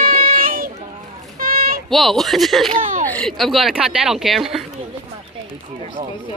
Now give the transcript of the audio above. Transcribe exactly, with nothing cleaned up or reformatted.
Whoa. I'm gonna cut that on camera.